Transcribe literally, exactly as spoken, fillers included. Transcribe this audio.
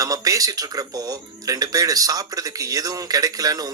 நம்ம பேசிட்டு இருக்கிறப்போ ரெண்டு பேர் சாப்பிடுறதுக்கு எதுவும் கிடைக்கலன்னு.